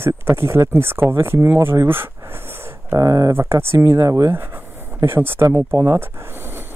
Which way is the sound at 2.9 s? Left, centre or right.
Right.